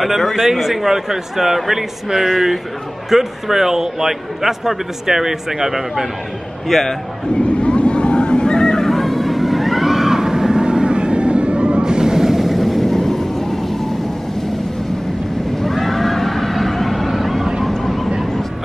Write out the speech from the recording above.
An amazing roller coaster, really smooth, good thrill. That's probably the scariest thing I've ever been on. Yeah.